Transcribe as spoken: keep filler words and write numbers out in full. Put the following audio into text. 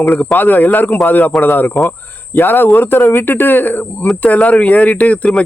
உங்களுக்கு பாதுகா எல்லாருக்கும் பாதுகாப்பானதாக இருக்கும். யாராவது ஒருத்தரை விட்டுட்டு மித்த எல்லாரும் ஏறிட்டு திரும்ப.